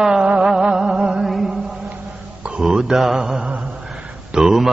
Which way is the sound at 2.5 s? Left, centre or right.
Centre.